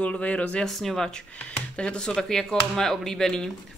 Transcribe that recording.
Goldový rozjasňovač. Takže to jsou takový jako moje oblíbený.